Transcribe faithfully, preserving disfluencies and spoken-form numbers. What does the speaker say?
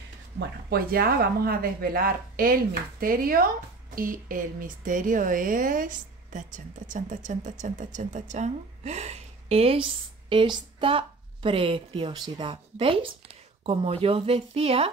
Bueno, pues ya vamos a desvelar el misterio y el misterio es... Tachan, tachan, tachan, tachan, tachan, tachan. Es esta preciosidad. ¿Veis? Como yo os decía,